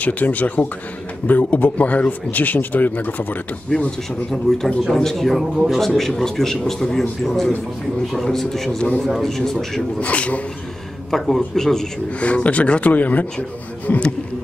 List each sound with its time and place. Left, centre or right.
0.0 s a man's voice: left
4.3 s a man's voice: centre
8.7 s speech: left
9.2 s a man's voice: centre
9.9 s speech: left
11.1 s a man's voice: centre
12.1 s speech: left